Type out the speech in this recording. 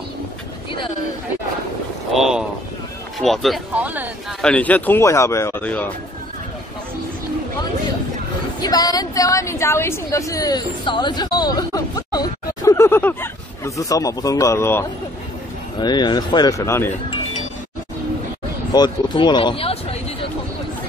本地的。哦，哇，这好冷啊！哎，你先通过一下呗，我这个。忘记了。一般在外面加微信都是扫了之后不通过。这是扫码不通过是吧？哎呀，坏的很啊你。哦，我通过了啊。你要求一句就通过。